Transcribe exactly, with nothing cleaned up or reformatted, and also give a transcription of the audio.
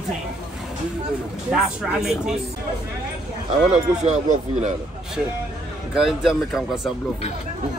That's right. I want to go to aborɔfo nyinaa no. Hyɛ nka nti a meka nkwasa borɔfo.